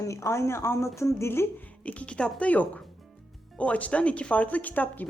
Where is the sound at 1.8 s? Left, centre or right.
Centre.